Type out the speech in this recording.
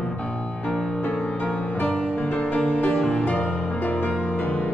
(no speech)